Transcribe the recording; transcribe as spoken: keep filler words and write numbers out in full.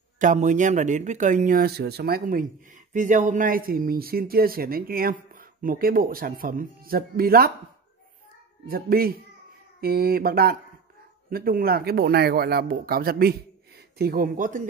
Chào mừng anh em đã đến với kênh sửa xe máy của mình. Video hôm nay thì mình xin chia sẻ đến cho em một cái bộ sản phẩm giật bi láp, giật bi thì bạc đạn. Nói chung là cái bộ này gọi là bộ cáo giật bi, thì gồm có.